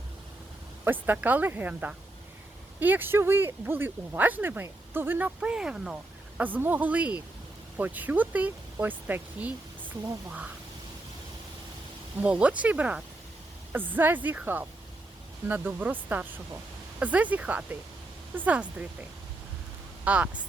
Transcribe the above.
Ось така легенда. І якщо ви були уважними, то ви напевно змогли почути ось такі слова. Молодший брат зазіхав на добро старшого. Зазіхати, заздрити. А